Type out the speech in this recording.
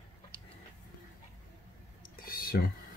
Все.